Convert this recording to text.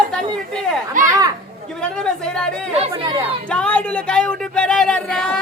தள்ளி விட்டு இவர் என்ன செய்யறாரு? ஜாடுல கை விட்டு பெறாரு.